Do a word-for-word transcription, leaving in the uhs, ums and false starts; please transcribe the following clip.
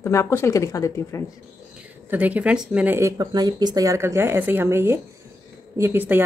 तो मैं आपको सिल के दिखा देती हूँ फ्रेंड्स। तो देखिए फ्रेंड्स, मैंने एक अपना ये पीस तैयार कर लिया है। ऐसे ही हमें ये ये पीस तैयार।